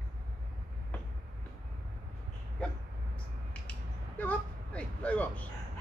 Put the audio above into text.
Kom. Kom op. Hey, Luiwams.